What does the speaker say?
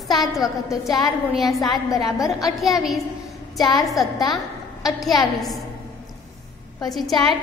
7 વખત. તો 4 ગુણ્યા 7 બરાબર 28. 4 સત્તા 28. પછી 4.